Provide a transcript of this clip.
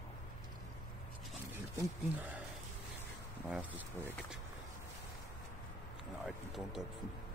Und hier unten neuestes Projekt. In alten Tontöpfen.